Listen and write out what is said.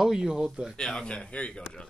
How will you hold that camera? Yeah, okay. Here you go, John.